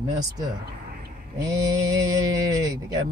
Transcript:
Messed up. Hey, they got